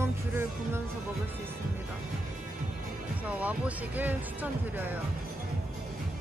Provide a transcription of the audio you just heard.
View를 보면서 먹을 수 있습니다. 그래서 와보시길 추천드려요.